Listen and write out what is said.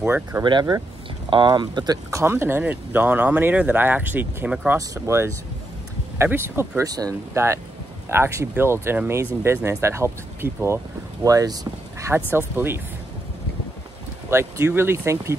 Work or whatever. But the common denominator that I actually came across was every single person that actually built an amazing business that helped people had self-belief. Like, do you really think people